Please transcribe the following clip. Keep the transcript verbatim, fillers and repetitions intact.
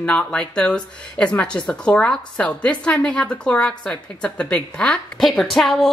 Not like those as much as the Clorox. So this time they have the Clorox, so I picked up the big pack. Paper towel.